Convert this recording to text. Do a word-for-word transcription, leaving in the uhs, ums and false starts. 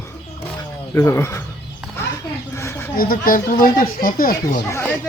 এই তো ক্যান্টনমেন্টের সাথে একেবারে।